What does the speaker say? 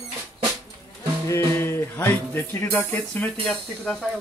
はい、できるだけ詰めてやってください。